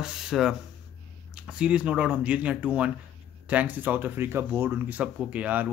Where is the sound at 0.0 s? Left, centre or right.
Centre; by 4.7 s right.